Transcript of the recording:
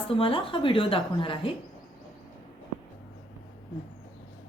तुम्हाला हा व्हिडिओ दाखवणार आहे.